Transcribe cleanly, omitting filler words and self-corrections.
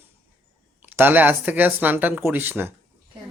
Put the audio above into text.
তাহলে আজ থেকে আর স্নান টান করিস না।